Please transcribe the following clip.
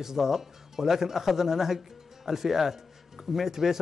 إصدار، ولكن أخذنا نهج الفئات 100 بيسة.